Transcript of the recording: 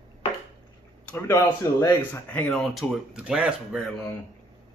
Even though I don't see the legs hanging on to it, the glass for very long.